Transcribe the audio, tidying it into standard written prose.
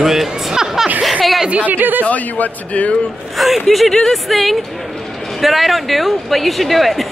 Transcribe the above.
Do it. Hey guys, you should do this. Tell you what to do. You should do this thing that I don't do, but you should do it.